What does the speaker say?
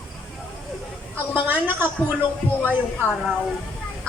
Ang mga nakapulong po ngayong araw.